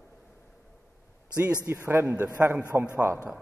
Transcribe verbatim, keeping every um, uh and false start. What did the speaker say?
Sie ist die Fremde, fern vom Vater.